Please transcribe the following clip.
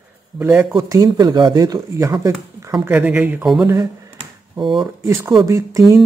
Black को 3 पे लगा दें तो यहाँ पे हम कह देंगे ये कॉमन है, और इसको अभी 3।